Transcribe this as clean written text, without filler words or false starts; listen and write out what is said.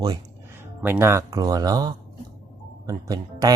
ย ไม่น่ากลัวหรอก มันเป็นแต้